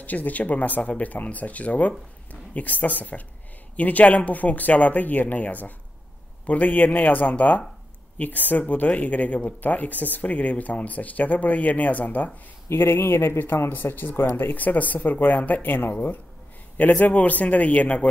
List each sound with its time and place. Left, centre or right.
0.0 s speech: left
12.6 s a man's voice: left